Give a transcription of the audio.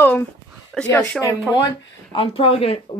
Let's go show and one. I'm probably gonna.